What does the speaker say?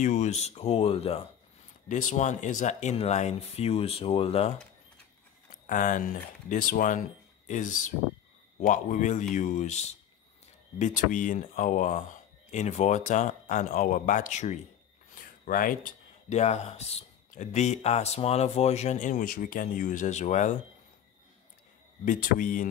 Fuse holder. This one is an inline fuse holder, and this one is what we will use between our inverter and our battery, right? There are smaller version in which we can use as well between.